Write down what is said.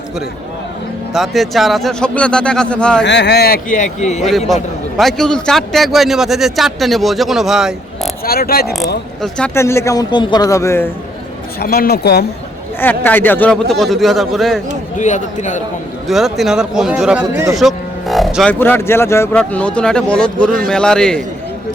করে দাঁতে চার আছে, সবগুলো দাঁতে এক আছে ভাই। হ্যাঁ, একই একই। ওরে বাপ। ভাই, কেউ যদি চারটে একবার নেবা, যে চারটে নেবো যে কোনো ভাই, চারোটাই দিব। তাহলে চারটা নিলে কেমন কম করা যাবে? সামান্য কম। একটা আইডিয়া, জোড়া প্রতি কত? 2000 করে? 2000 3000 কম। 2000 3000 কম জোড়া প্রতি। দর্শক, জয়পুরহাট জেলা, জয়পুরহাট নতুন হাটে বলদ গরুর মেলা রে।